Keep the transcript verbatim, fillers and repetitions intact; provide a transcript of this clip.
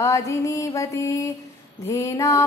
वाजिनीवती। Dhina.